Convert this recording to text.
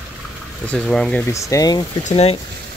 This is where I'm going to be staying for tonight.